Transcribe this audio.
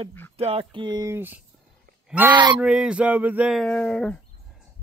Duckies. Henry's over there.